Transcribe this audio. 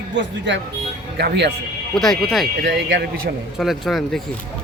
বস দুইটা গাভী আছে। কোথায় কোথায়? এটা এই গাড়ির পিছনে। চলেন চলেন দেখি।